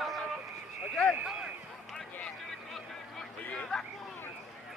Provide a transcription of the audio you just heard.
Again.